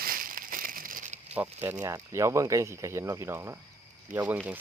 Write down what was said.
ออกแปลนยากเดี๋ยวเบิ่งกันจังซี่ก็เห็นเนาะพี่น้องเนาะเดี๋ยวเบิ่งจัง